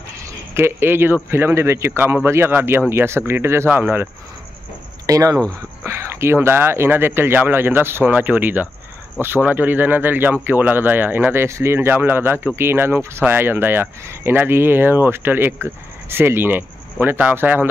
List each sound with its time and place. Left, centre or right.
0.6 s speech: right
5.0 s speech: right
5.9 s speech: right